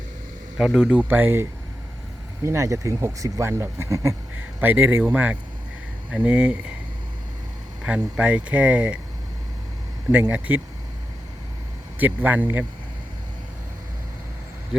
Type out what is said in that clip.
เราดูไป ไม่น่าจะถึง 60 วันหรอก ไปได้เร็วมาก อันนี้ ผ่านไปแค่ 1 อาทิตย์ 7 วันครับ